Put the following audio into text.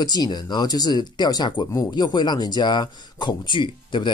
技能，然后就是掉下滚木，又会让人家恐惧，对不对？